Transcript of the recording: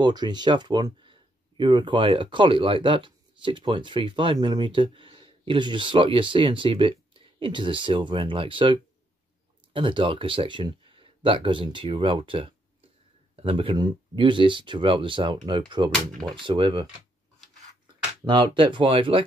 Quarter inch shaft one, you require a collet like that, 6.35mm. You literally just slot your CNC bit into the silver end like so, and the darker section, that goes into your router. And then we can use this to route this out, no problem whatsoever. Now, depth wise, like